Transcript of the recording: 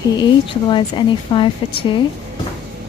Each, otherwise any 5 for 2.